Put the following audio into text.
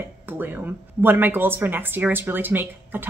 bloom. One of my goals for next year is really to make a ton